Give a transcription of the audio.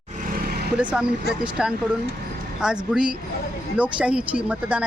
कुलस्वामिनी प्रतिष्ठानकडून आज गुढी लोकशाहीची मतदानाची.